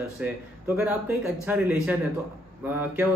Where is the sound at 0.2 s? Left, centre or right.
Centre.